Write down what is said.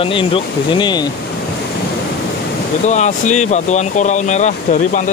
Induk di sini. Itu asli batuan koral merah dari Pantai.